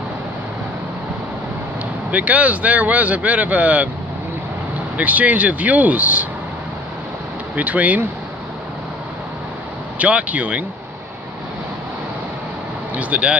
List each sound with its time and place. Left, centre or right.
2.0 s speech: right
4.9 s speech: right
7.5 s speech: right
9.9 s speech: right
12.9 s speech: right